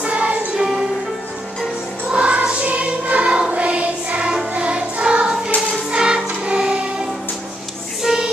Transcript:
So blue, watching the waves and the dolphins at play.